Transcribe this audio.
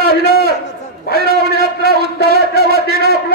राहिलं. भैरवनाथ यात्रा उत्सवाच्या वतीनं.